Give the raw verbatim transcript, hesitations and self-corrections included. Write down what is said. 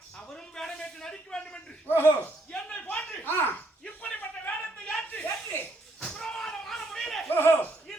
அவரும் வேடமேற்று நடிக்க வேண்டும் என்று ஓஹோ. என்னை போன்று ஆ. இப்படிப்பட்ட வேடத்தை ஏற்று ஏற்று. பிரமாதமான முறையிலே ஓஹோ.